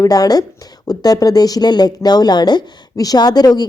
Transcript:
എവിടാണ്? ഉത്തർപ്രദേശിലെ ലക്നൗവിലാണ്. വിഷാദ രോഗികളെ.